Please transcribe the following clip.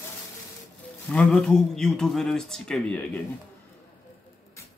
ალბათ იუთუბერების წიკებია ეგენი.